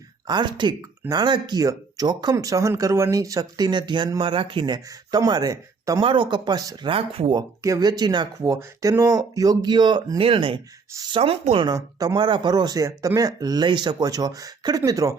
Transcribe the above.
આર્થિક નાણાકીય જોખમ સહન કરવાની શક્તિને ધ્યાનમાં રાખીને તમારે તમારો કપાસ રાખવો કે વેચી નાખવો તેનો યોગ્ય નિર્ણય સંપૂર્ણ તમારા ભરોસે તમે લઈ શકો છો. ખેડૂત મિત્રો.